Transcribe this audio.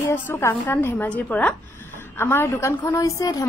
আছোঁ কাংকান ধেমাজিৰ পৰা। আমাৰ দোকানখন হৈছে।